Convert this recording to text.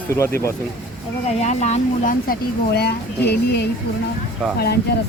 सुरुवातीपासून. हे बघा, या लहान मुलांसाठी गोळ्या, जेली आहे ही पूर्ण फळांच्या.